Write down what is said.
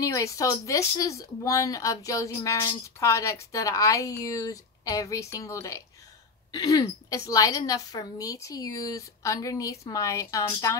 Anyway, so this is one of Josie Maran's products that I use every single day. It's light enough for me to use underneath my foundation.